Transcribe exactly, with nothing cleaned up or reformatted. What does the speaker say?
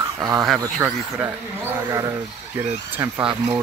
I have a truggy for that. I gotta get a ten five motor.